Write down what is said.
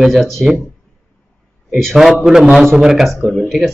যাচ্ছি, এই সবগুলো মাউস ওভারে কাজ করবেন, ঠিক আছে।